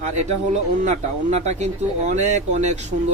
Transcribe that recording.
আর এটা হলো ওন্নাটা, ওন্নাটা কিন্তু অনেক অনেক সুন্দর।